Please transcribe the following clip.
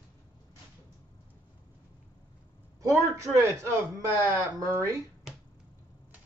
Portrait of Matt Murray.